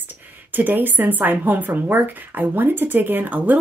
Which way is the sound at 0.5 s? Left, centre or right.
Right.